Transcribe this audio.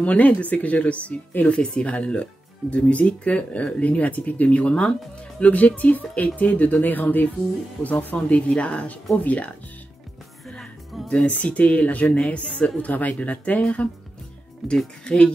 Mon aide, ce que j'ai reçu, et le festival de musique, les Nuits atypiques de Miroma. L'objectif était de donner rendez-vous aux enfants des villages, au village, d'inciter la jeunesse au travail de la terre, de créer.